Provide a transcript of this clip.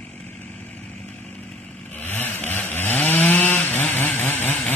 (no speech)